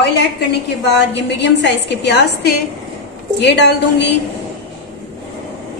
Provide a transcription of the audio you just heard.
Oil add करने के बाद ये मीडियम साइज के प्याज थे, ये डाल दूंगी।